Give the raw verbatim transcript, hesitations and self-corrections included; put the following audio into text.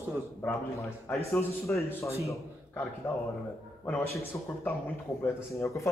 Gostoso. Brabo demais. Aí você usa isso daí só, Sim. então. Cara, que da hora, velho. Mano, eu achei que seu corpo tá muito completo, assim. É o que eu falei.